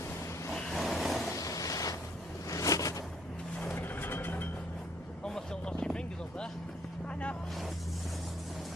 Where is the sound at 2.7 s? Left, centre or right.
Left.